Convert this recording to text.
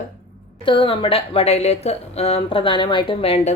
അടുത്തത് നമ്മുടെ വടയിലേക്ക് പ്രധാനമായിട്ടും വേണ്ടത്.